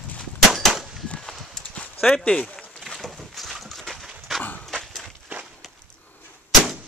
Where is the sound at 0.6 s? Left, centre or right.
Centre.